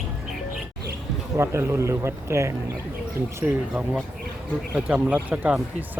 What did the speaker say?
วัดอรุณหรือวัดแจ้งนะเป็นชื่อของวัด ประจำรัชกาลที่